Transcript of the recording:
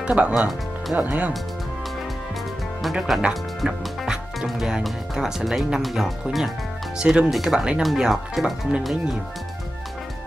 Các bạn à, các bạn thấy không? Nó rất là đặc, đậm đặc trong da nha. Các bạn sẽ lấy 5 giọt thôi nha. Serum thì các bạn lấy 5 giọt chứ bạn không nên lấy nhiều.